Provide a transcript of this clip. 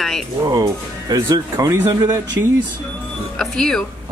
Whoa. Is there conies under that cheese? A few.